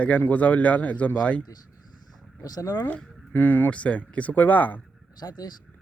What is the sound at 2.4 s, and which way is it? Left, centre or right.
Speech, left.